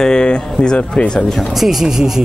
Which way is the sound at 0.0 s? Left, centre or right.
Left.